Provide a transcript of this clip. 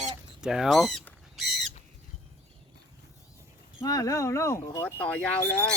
แจ๋ว มาเร็วเร็ว โอ้โหต่อยาวเลย